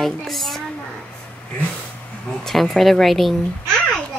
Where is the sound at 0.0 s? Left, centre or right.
Centre.